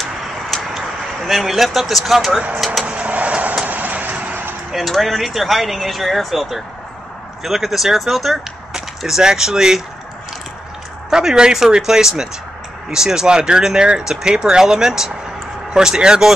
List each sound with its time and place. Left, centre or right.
0.0 s a sound: centre
2.8 s vehicle: right
4.7 s speech: centre
11.1 s speech: centre